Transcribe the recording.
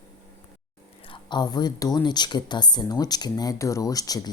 А ви, донечки та синочки, найдорожчі.